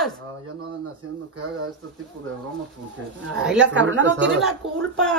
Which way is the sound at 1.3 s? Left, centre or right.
Right.